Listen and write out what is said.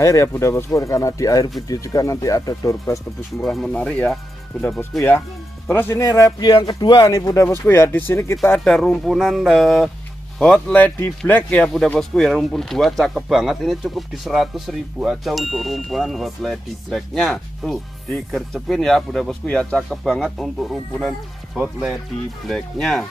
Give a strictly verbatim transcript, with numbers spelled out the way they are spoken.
Akhir ya Bunda Bosku, karena di akhir video juga nanti ada door prize tebus murah menarik ya Bunda Bosku ya. Terus ini review yang kedua nih Bunda Bosku ya. Di sini kita ada rumpunan eh, Hot Lady Black ya Bunda Bosku ya, rumpun dua cakep banget. Ini cukup di seratus ribu aja untuk rumpunan Hot Lady Blacknya. Tuh digercepin ya Bunda Bosku ya, cakep banget untuk rumpunan Hot Lady Blacknya.